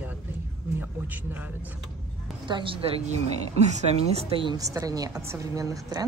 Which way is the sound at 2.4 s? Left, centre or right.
Centre.